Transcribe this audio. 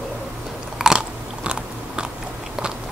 (no speech)